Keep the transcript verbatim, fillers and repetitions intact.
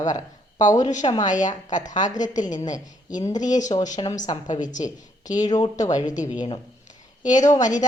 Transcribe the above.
അവർ പൗരുഷമായ കഥാഗ്രത്തിൽ നിന്ന് ഇന്ദ്രിയശോഷണം സംഭവിച്ച് കീഴോട്ട് വഴുതി വീണു. ഏതോ വനിതാ.